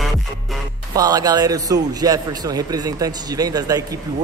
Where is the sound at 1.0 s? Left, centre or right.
Centre.